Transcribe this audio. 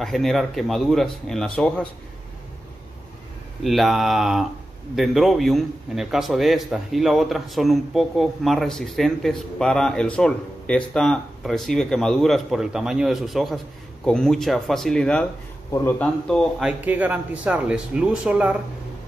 A generar quemaduras en las hojas. La Dendrobium, en el caso de esta y la otra, son un poco más resistentes para el sol. Esta recibe quemaduras por el tamaño de sus hojas con mucha facilidad, por lo tanto hay que garantizarles luz solar.